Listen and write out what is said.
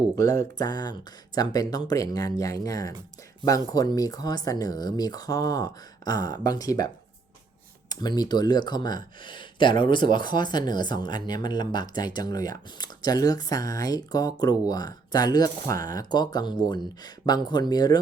กเลิกจ้างจำเป็นต้องเปลี่ยนงานย้ายงาน บางคนมีข้อเสนอมีข้อบางทีแบบ มันมีตัวเลือกเข้ามา แต่เรารู้สึกว่าข้อเสนอสองอันเนี้ยมันลำบากใจจังเลยอะจะเลือกซ้ายก็กลัว จะเลือกขวาก็กังวล บางคนมีเรื่อง